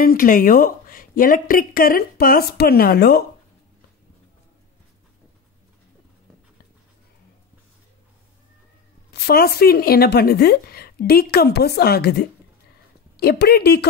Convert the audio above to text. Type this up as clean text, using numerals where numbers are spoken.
கரண்ட்லையோ electric current pass பண்ணாலோ phosphine என்ன பண்ணுது? டீகம்போஸ் ஆகுது. எப்படி?